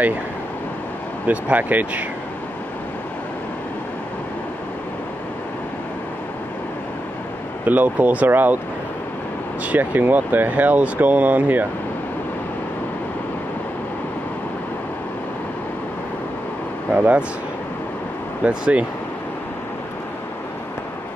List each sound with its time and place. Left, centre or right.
1.2 s speech: right
7.6 s speech: right
9.7 s speech: right
16.9 s speech: right
18.4 s speech: right